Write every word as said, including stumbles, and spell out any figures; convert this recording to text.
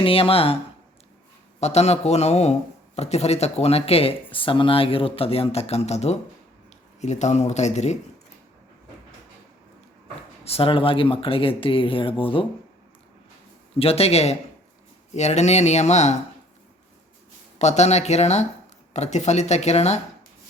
ನಿಯಮ, ಪತನ ಕೋನವು ಪ್ರತಿಫಲಿತ ಕೋನಕ್ಕೆ ಸಮನಾಗಿರುತ್ತದೆ ಅಂತಕ್ಕಂಥದ್ದು ಇಲ್ಲಿ ತಾವು ನೋಡ್ತಾ ಇದ್ದೀರಿ. ಸರಳವಾಗಿ ಮಕ್ಕಳಿಗೆ ತಿ ಹೇಳ್ಬೋದು. ಜೊತೆಗೆ ಎರಡನೇ ನಿಯಮ, ಪತನ ಕಿರಣ ಪ್ರತಿಫಲಿತ ಕಿರಣ.